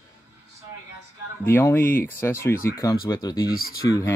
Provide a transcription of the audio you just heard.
The only accessories he comes with are these two